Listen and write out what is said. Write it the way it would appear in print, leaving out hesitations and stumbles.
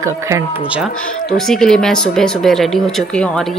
कखन पूजा। तो उसी के लिए मैं सुबह सुबह रेडी हो चुकी हूँ। और।